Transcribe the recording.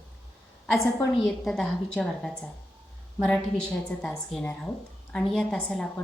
आज आपण इयत्ता 10वीच्या वर्गाचा मराठी विषयाचा तास घेणार आहोत आणि या तासाला आपण.